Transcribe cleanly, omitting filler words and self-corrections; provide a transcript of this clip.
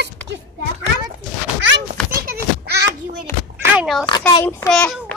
I'm sick of this arguing. I know, same thing.